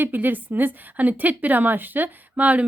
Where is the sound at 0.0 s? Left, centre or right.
Right.